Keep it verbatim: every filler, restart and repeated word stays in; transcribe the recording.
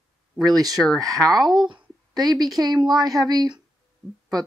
Really sure how they became lie heavy, but